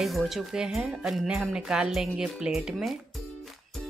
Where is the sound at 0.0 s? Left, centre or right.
Centre.